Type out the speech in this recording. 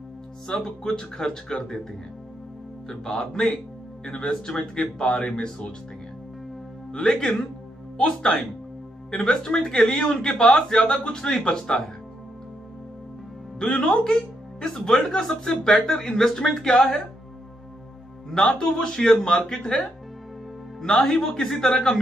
सब कुछ खर्च कर देते हैं, फिर बाद में इन्वेस्टमेंट के बारे में सोचते हैं, लेकिन उस टाइम इन्वेस्टमेंट के लिए उनके पास ज्यादा कुछ नहीं बचता है। Do you know कि इस वर्ल्ड का सबसे बेटर इन्वेस्टमेंट क्या है? ना तो वो शेयर मार्केट है, ना ही वो किसी तरह का।